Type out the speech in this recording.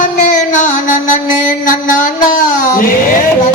நன்னே நானே நன்னானா.